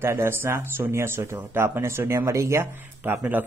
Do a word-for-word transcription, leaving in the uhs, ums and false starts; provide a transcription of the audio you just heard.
દસના શૂન્ય શોધો. તો આપણને શૂન્ય મળી ગયા. તો આપણે.